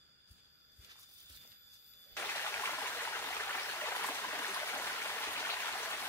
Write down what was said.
(no speech)